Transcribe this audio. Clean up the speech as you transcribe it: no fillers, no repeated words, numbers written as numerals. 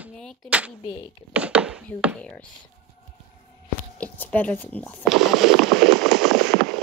Not gonna be big, but who cares? It's better than nothing.